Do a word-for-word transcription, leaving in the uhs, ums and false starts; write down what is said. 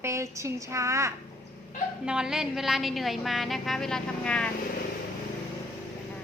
เปชิงช้า นอนเล่นเวลาเหนื่อยๆมานะคะ เวลาทำงาน นะคะ